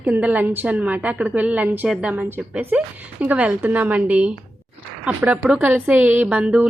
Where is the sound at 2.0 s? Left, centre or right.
Right.